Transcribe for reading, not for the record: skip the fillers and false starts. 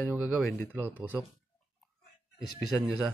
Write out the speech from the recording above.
Yung gagawin, dito lang tusok. Ispisan nyo sa.